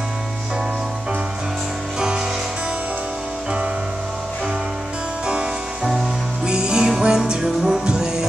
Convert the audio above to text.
We went through.